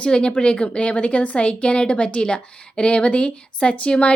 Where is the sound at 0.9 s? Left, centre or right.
Left.